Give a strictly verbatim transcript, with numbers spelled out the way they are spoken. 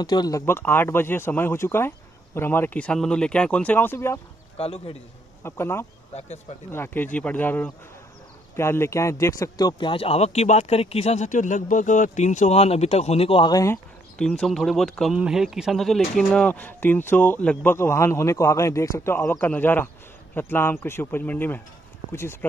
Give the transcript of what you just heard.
तो लगभग आठ बजे समय हो चुका है और हमारे किसान बंधु लेके आए। कौन से गांव से भी आप? कालूखेड़ी। आपका नाम? राकेश पाटीदार। राकेश जी पाटीदार प्याज लेके आए। देख सकते हो प्याज आवक की बात करें किसान साथियों, लगभग तीन सौ वाहन अभी तक होने को आ गए हैं। तीन सौ में थोड़े बहुत कम है किसान साथियों, लेकिन तीन सौ लगभग वाहन होने को आ गए हैं। देख सकते हो आवक का नज़ारा रतलाम कृषि उपज मंडी में कुछ इस प्रकार।